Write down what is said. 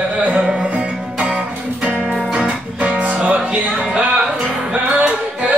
Talking about my girl.